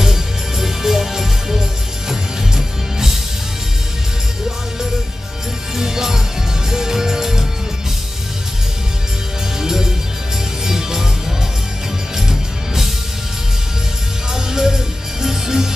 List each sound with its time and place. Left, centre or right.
0.0 s music: centre
5.8 s music: centre
9.6 s music: centre
12.3 s music: centre
14.3 s music: centre